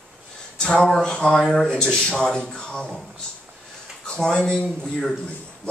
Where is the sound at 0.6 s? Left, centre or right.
Centre.